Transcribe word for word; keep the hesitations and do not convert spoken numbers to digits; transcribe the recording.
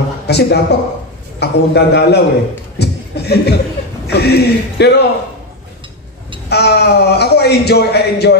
Kasi dapat ako ang dadalaw eh. Pero ah, ako I enjoy I enjoy.